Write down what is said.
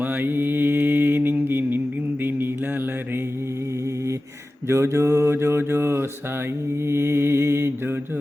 మాయి నింగి నిండింది నీలాల రేయి. జో జో జో జో సాయి జో జో.